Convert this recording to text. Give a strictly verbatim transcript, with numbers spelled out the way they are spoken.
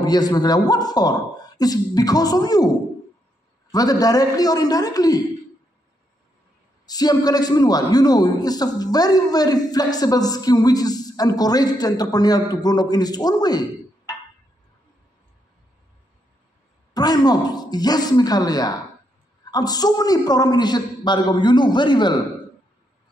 Yes Meghalaya. What for? It's because of you, whether directly or indirectly. C M Connects, meanwhile, you know, it's a very, very flexible scheme which is encouraged the entrepreneur to grow up in its own way. Prime Ops, Yes Meghalaya. And so many program initiated by the government, you know very well.